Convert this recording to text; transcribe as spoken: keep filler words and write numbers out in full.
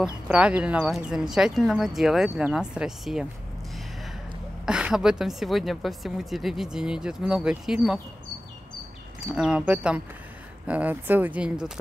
Правильного и замечательного делает для нас Россия. Об этом сегодня по всему телевидению идет много фильмов. Об этом целый день идут.